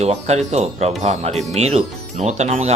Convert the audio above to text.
ఒక్కరితో ప్రభా మరి మీరు నూతనముగా.